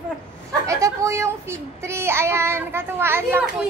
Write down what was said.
Ito po yung fig tree. Ayan, katuwaan lang po.